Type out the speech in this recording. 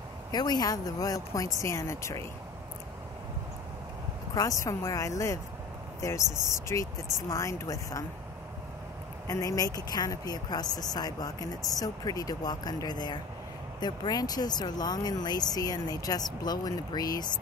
Here we have the Royal Poinciana tree. Across from where I live, there's a street that's lined with them, and they make a canopy across the sidewalk, and it's so pretty to walk under there. Their branches are long and lacy, and they just blow in the breeze.